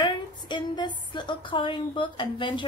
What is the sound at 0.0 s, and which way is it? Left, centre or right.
A woman's voice, centre.